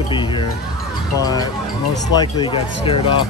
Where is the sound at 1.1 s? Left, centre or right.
Centre.